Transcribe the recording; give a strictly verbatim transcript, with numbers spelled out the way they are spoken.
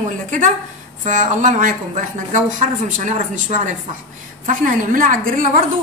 ولا كده، فالله معاكم بقى، إحنا الجو حر فمش هنعرف نشويها على الفحم، فإحنا هنعملها على الجريلا برضو.